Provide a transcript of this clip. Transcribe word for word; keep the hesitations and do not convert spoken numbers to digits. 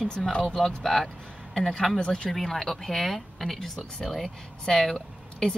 Some of my old vlogs back and the camera's literally been like up here and it just looks silly. So is